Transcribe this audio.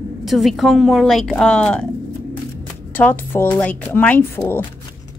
To become more like thoughtful, like mindful.